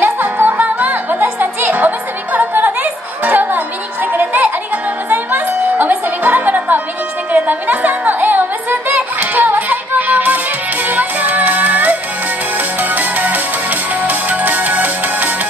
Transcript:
皆さんこんばんは。私たちおむすびコロコロです。今日は見に来てくれてありがとうございます。おむすびコロコロと見に来てくれた皆さんの縁を結んで、今日は最高の思い出作りましょう。